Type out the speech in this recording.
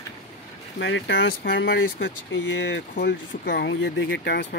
मैंने ट्रांसफार्मर इसको ये खोल चुका हूँ। ये देखिए ट्रांसफार्मर।